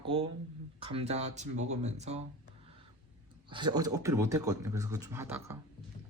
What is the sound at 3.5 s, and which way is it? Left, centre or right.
Speech, centre.